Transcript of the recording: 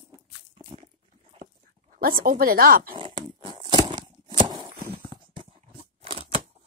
Let's open it up.